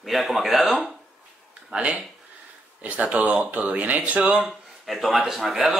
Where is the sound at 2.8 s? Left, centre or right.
Right.